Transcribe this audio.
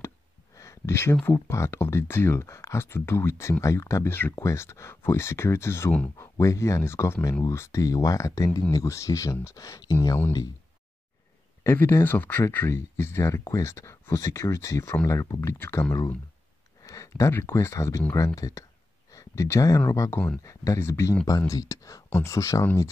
The shameful part of the deal has to do with Team Ayuk Tabe's request for a security zone where he and his government will stay while attending negotiations in Yaoundé. Evidence of treachery is their request for security from La République du Cameroun. That request has been granted. The giant rubber gun that is being bandied on social media.